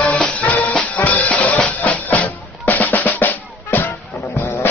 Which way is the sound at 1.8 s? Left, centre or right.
Left.